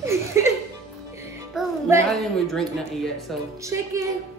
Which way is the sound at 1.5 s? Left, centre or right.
Centre.